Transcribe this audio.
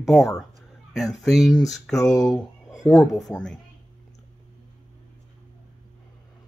Bar, and things go horrible for me.